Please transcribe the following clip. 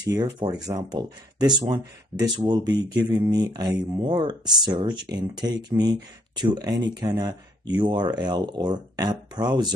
Here, for example, this one, this will be giving me a more search and take me to any kind of URL or app browser.